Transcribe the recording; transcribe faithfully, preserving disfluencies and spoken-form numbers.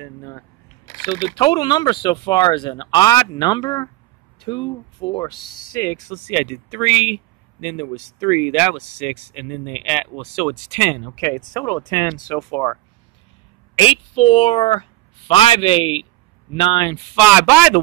And uh, so the total number so far is an odd number. Two, four, six. Let's see, I did three. Then there was three. That was six. And then they add, well, so it's ten. Okay, it's total of ten so far. Eight, four, five, eight, nine, five. By the